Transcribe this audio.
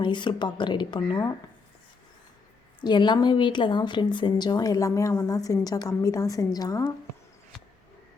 Mysore pak ready பண்ணோம். எல்லாமே வீட்டில் தான் ஃப்ரெண்ட்ஸ் செஞ்சோம். எல்லாமே அவன் தான் செஞ்சான், தம்பி தான் செஞ்சான்.